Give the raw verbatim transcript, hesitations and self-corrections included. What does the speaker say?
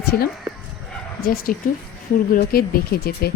ছিলাম জাস্ট একটু ফুলগুলোকে দেখে যেতে।